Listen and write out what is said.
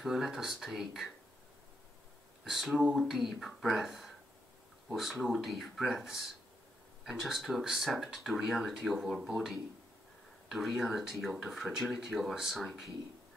Let us take a slow deep breath or slow deep breaths and just to accept the reality of our body, the reality of the fragility of our psyche,